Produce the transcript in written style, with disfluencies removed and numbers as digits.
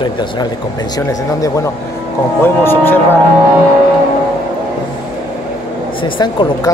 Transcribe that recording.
Internacional de Convenciones, en donde, bueno, como podemos observar, se están colocando.